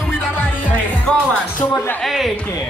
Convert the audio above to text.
Mayskova, шума для Эйки.